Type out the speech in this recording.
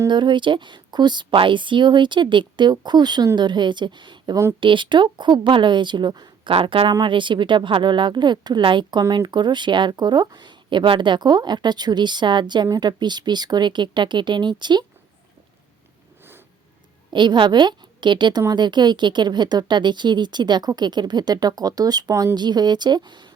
সুন্দর হয়েছে, খুব স্পাইসিও হয়েছে, দেখতেও খুব সুন্দর হয়েছে এবং টেস্টও খুব ভালো হয়েছিল। কার কার আমার রেসিপিটা ভালো লাগলো একটু লাইক কমেন্ট করো, শেয়ার করো। এবার দেখো একটা ছুরির সাহায্যে আমি ওটা পিস পিস করে কেকটা কেটে নিচ্ছি। এইভাবে কেটে তোমাদেরকে ওই কেকের ভেতরটা দেখিয়ে দিচ্ছি। দেখো কেকের ভেতরটা কত স্পঞ্জি হয়েছে।